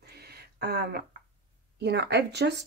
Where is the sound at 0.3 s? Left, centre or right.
Right.